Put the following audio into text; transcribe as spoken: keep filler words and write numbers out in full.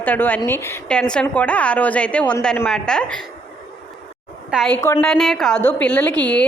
అన్ని టెన్షన్ కూడా ఆ రోజైతే ఉందన్నమాట. తైకొండనే కాదు, పిల్లలకి ఏ.